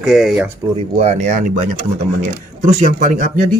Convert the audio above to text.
Oke, yang 10 ribuan ya, ini banyak teman-teman ya. Terus yang paling upnya di